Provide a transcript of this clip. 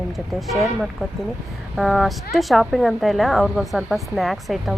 ನಿಮ್ಮ ಜೊತೆ ಶೇರ್ ಮಾಡ್ಕೊತೀನಿ. ಅಷ್ಟು ಶಾಪಿಂಗ್ ಅಂತ ಇಲ್ಲ, ಅವ್ರಿಗೊಂದು ಸ್ವಲ್ಪ ಸ್ನ್ಯಾಕ್ಸ್ ಐಟಮ್.